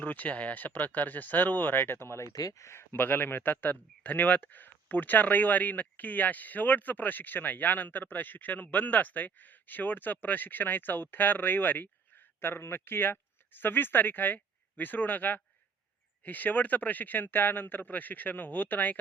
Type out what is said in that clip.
रुची आहे. अशा प्रकारच्या सर्व व्हरायट्या तुम्हाला इथे बघायला मिळतात. तर धन्यवाद. पुढच्या रविवारी नक्की या. शेवटचं प्रशिक्षण आहे, यानंतर प्रशिक्षण बंद असतंय. शेवटचं प्रशिक्षण आहे चौथ्या रविवारी, तर नक्की या. 26 तारीख आहे, विसरू नका. हे शेवटचं प्रशिक्षण, त्यानंतर प्रशिक्षण होत नाही.